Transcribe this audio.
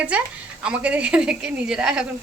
আমাকে দেখে দেখে নিজেরা এখন।